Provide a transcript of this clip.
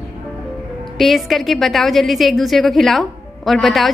Test करके बताओ जल्दी से, एक दूसरे को खिलाओ और बताओ।